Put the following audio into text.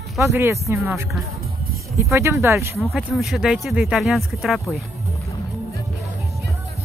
Погреться немножко. И пойдем дальше. Мы хотим еще дойти до итальянской тропы.